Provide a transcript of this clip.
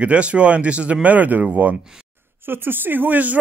Gedesio, and this is the Marauder one. So to see who is